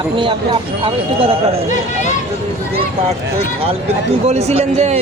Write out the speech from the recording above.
আপনি আপনি একটু কথা করেন। আপনি বলেছিলেন যে।